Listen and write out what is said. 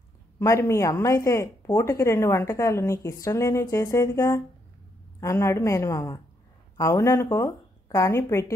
మరి మీ అమ్మ అయితే పూటకి 2 వంటకాలు నీకు ఇష్టం లేనివి చేసేదిగా అన్నాడు మేనమామ. అవుననుకో, కానీ పెట్టి.